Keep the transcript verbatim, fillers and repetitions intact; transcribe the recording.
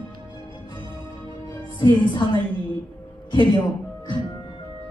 세상을 개벽한다.